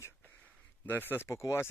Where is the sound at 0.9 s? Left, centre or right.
Left.